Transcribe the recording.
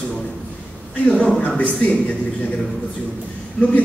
Io trovo una bestemmia dire che bisogna creare occupazione. L'obiettivo